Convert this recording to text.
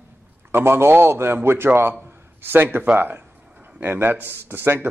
Among all them which are sanctified. And that's the sanctified.